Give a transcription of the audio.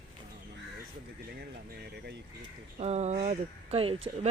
നമ്മൾ ശ്രദ്ധിച്ചില്ലെങ്കിൽ നേരെ കൈക്ക് കുത്തും. ആ, അത്.